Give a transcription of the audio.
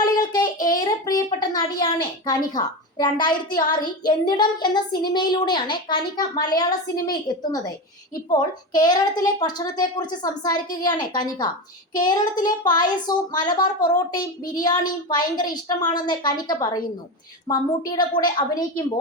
മലയാളികൾക്ക് ഏറെ പ്രിയപ്പെട്ട നടിയാണ് കനിഹ. 2006-ൽ എന്നിടം എന്ന സിനിമയിലൂടെയാണ് കനിഹ മലയാള സിനിമയിൽ എത്തുന്നത്. ഇപ്പോൾ കേരളത്തിലെ ഭക്ഷണത്തെക്കുറിച്ച് സംസാരിക്കുകയാണ് കനിഹ. കേരളത്തിലെ പായസവും മലബാർ പൊറോട്ടയും ബിരിയാണിയും ഭയങ്കര ഇഷ്ടമാണെന്ന് കനിഹ പറയുന്നു. മമ്മൂട്ടിയുടെ കൂടെ അഭിനയിക്കുമ്പോൾ.